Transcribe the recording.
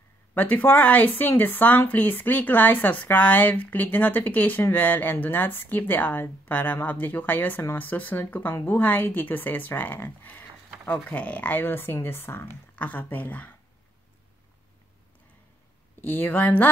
But before I sing this song, please click like, subscribe, click the notification bell, and do not skip the ad para ma-update ko kayo sa mga susunod ko pang buhay dito sa Israel. Okay, I will sing this song a cappella. If I'm